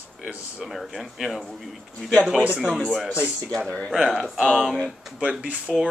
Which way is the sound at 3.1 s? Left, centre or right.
Right.